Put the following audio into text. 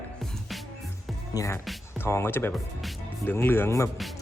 นี่นะฮะทองก็จะแบบ เหลืองๆแบบ